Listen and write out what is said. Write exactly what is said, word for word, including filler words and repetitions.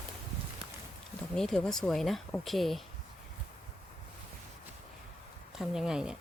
ดอกนี้ถือว่าสวยนะ โอเค ทำยังไงเนี่ย